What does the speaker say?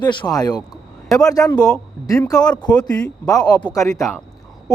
সহায়ক। এবার জানবো ডিম খাওয়ার ক্ষতি বা অপকারিতা।